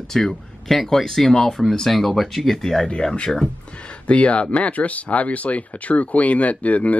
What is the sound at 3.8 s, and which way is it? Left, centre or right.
Speech, left.